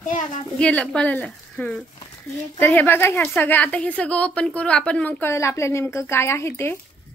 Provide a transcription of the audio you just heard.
गेलं, पळालं. तर हे बघा, ह्या सगळ्या, आता हे सगळं ओपन करू आपण, मग कळेल आपल्याला नेमकं काय आहे ते.